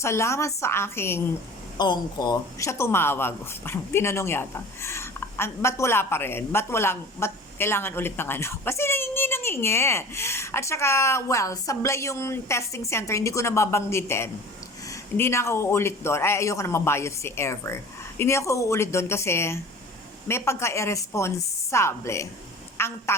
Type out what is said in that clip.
Salamat sa aking onco, siya tumawag. Parang tinanong yata. Ba't wala pa rin? Ba't kailangan ulit ng ano? Kasi nangingi, nangingi. At saka, well, sablay yung testing center, hindi ko na babanggitin. Hindi na ako uulit doon. Ay, ayoko na mabiopsy ever. Hindi ako uulit doon kasi may pagka-irresponsable ang.